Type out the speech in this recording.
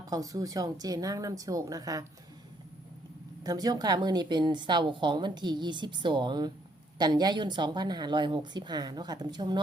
เข้าสู่ช่องเจนางนำโชคนะคะ ท่านผู้ชมค่ะมื้อนี้เป็นเสาร์ของวันที่ 22 กันยายน 2565 เนาะค่ะท่านผู้ชมเนาะ